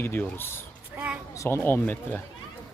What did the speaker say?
Gidiyoruz. Son 10 metre.